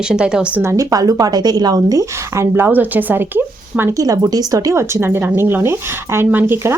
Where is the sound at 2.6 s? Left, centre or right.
Right.